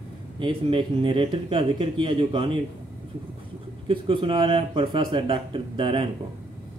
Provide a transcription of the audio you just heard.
इसमें एक नरेटर का जिक्र किया जो कहानी किसको सुना रहा है? प्रोफेसर डॉक्टर दारैन को।